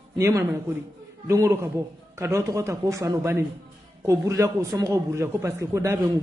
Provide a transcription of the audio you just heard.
Nin ye manamana ko de ye. Don o don ka bɔ ka dɔ tɔgɔ ta k'o fa n'o ba neni, k'o buruja, k'o somɔgɔw buruja, ko parce que ko da bɛ n kun.